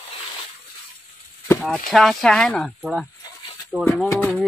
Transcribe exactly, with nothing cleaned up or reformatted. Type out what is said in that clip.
अच्छा अच्छा है ना, थोड़ा तोड़ने में भी।